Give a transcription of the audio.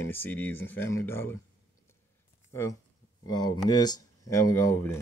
To see these in Family Dollar. So we're gonna open this and we're gonna open it.